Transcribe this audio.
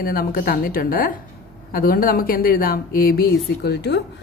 എന്ന് നമുക്ക് തന്നിട്ടുണ്ട്. അതുകൊണ്ട് നമുക്ക് എന്തെഴുതാം? AB is equal to